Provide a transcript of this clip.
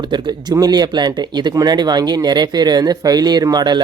கொடுத்துருக்கு. ஜுமிலியா பிளான்ட் இதுக்கு முன்னாடி வாங்கி நிறைய பேர் வந்து ஃபெயிலியர் மாடல்.